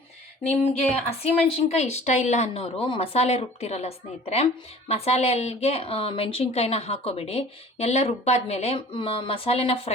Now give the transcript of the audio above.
ನಿಮಗೆ ಹಸಿಮೆಣ್ಸಿನ್ಕಾಯಿ ಇಷ್ಟ ಇಲ್ಲ ಅನ್ನೋರು ಮಸಾಲೆ ರುಬ್ತಿರಲ್ಲ ಸ್ನೇಹಿತರೆ, ಮಸಾಲೆಗೆ ಮೆಣಸಿನ್ಕಾಯಿನ ಹಾಕೋಬೇಡಿ. ಎಲ್ಲ ರುಬ್ಬಾದ್ಮೇಲೆ ಮಸಾಲೆನ ಫ್ರೈ.